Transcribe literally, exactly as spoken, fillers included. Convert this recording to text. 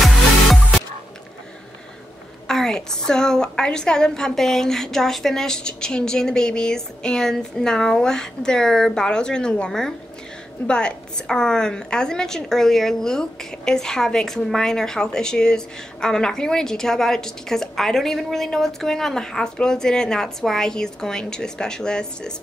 Alright, so I just got done pumping. Josh finished changing the babies, and now their bottles are in the warmer. But um, as I mentioned earlier, Luke is having some minor health issues. Um, I'm not going to go into detail about it just because I don't even really know what's going on. The hospital didn't, and that's why he's going to a specialist this